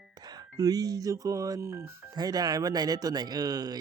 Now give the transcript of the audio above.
เฮ้ยทุกคนให้ได้ว่าไหนได้ตัวไหนเอ่ย